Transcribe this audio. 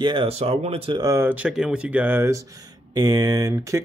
Yeah, so I wanted to check in with you guys and kick